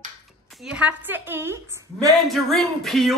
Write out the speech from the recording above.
You have to eat mandarin peel.